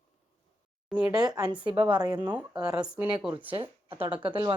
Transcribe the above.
പിന്നീട് അൻസിബ പറയുന്നു റസ്മിനെ കുറിച്ച്. തുടക്കത്തിൽ.